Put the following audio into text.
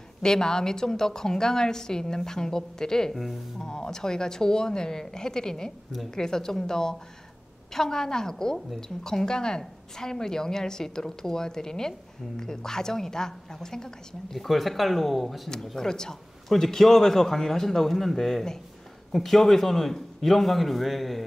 내 마음이 좀 더 건강할 수 있는 방법들을 저희가 조언을 해드리는, 그래서 좀 더 평안하고 좀 건강한 삶을 영위할 수 있도록 도와드리는 그 과정이다라고 생각하시면 돼요. 그걸 색깔로 하시는 거죠? 그렇죠. 그럼 이제 기업에서 강의를 하신다고 했는데, 그럼 기업에서는 이런 강의를 왜?